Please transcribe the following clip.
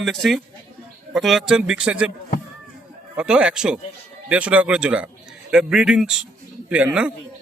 দেখছি কত যাচ্ছেন বিগ সাইজে? কত? 100, 150 টাকা করে জোড়া। এটা ব্রিডিং পেয়ার না?